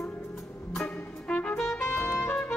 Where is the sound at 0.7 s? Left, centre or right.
Centre.